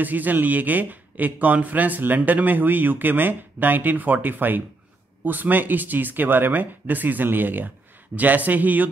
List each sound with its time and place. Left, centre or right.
0.0 s speech: right